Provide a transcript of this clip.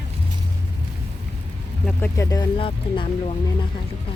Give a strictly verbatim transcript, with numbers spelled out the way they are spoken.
แล้วก็จะเดินรอบสนามหลวงเนี่ยนะคะทุกท่าน